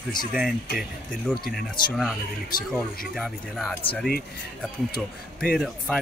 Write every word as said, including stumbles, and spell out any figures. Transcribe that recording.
Presidente dell'Ordine Nazionale degli Psicologi Davide Lazzari, appunto per fare